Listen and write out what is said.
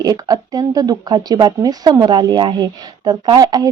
एक अत्यंत दुःखाची बातमी समोर आली आहे. तर काय आहे?